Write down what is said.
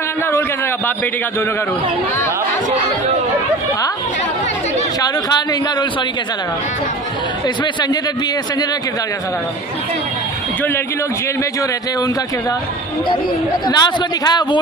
खान का रोल कैसा लगा? बाप बेटे का दोनों का रोल। हाँ, शाहरुख खान इनका रोल सॉरी कैसा लगा? इसमें संजय दत्त भी है, संजय दत्त का किरदार कैसा लगा? जो लड़की लोग जेल में जो रहते हैं उनका किरदार लास्ट में दिखाया वो।